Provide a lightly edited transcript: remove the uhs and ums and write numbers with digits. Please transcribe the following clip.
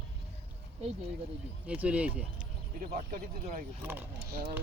এই যে এইবার এই যে। এই চলে এসে। এটা পাটকাঠিতে জড়াই গেছে।